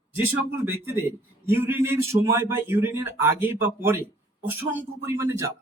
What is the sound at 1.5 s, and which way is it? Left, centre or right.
A man's voice, centre.